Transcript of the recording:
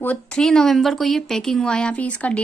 वो 3 नवंबर को ये पैकिंग हुआ है। यहाँ पे इसका डेट।